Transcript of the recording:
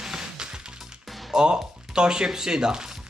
O, to się przyda.